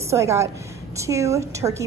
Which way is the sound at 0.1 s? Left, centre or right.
Centre.